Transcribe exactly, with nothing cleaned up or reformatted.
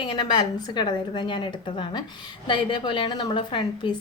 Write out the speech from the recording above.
ഇങ്ങനെ ബാലൻസ് കിടന്നിരുന്നത് ഞാൻ എടുത്തതാണ്. ദാ ഇതേപോലെയാണ് നമ്മൾ ഫ്രണ്ട് പീസ്.